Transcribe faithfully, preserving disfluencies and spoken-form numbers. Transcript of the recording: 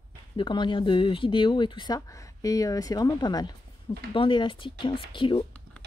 de comment dire, de vidéos et tout ça. Et euh, c'est vraiment pas mal. Donc, bande élastique quinze kilos.